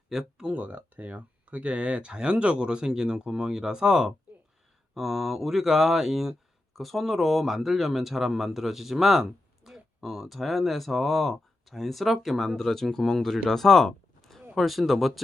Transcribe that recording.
예쁜 것 같아요. 그게 자연적으로 생기는 구멍이라서 우리가 그 손으로 만들려면 잘 안 만들어지지만 자연에서 자연스럽게 만들어진 구멍들이라서 훨씬 더 멋진.